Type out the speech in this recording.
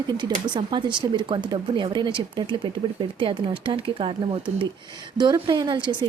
డబ్బు సంపాదించడం మీరు కొంత డబ్బును ఎవరైనా చెప్పినట్లు పెట్టుబడి పెడితే అది నష్టానికి కారణమవుతుంది. దూర ప్రయాణాలు చేసే.